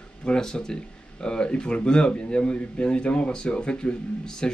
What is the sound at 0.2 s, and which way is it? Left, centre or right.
Speech, left.